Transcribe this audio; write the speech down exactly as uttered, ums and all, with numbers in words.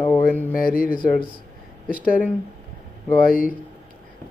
Owen, Mary Richards, starring Guy.